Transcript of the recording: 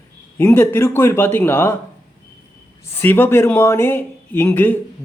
இந்த திருக்கோயில் பார்த்திங்கன்னா சிவபெருமானே இங்கு